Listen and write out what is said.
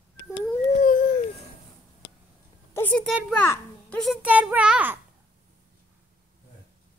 There's a dead rat. There's a dead rat.